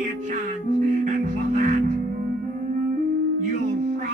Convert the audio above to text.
A chance, and for that, you'll